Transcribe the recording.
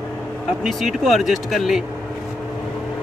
अपनी सीट को एडजस्ट कर लें।